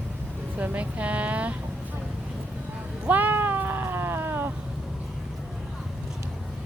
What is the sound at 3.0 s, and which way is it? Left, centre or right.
Cat, right.